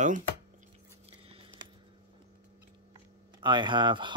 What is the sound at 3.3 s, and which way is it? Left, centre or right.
Speech, centre.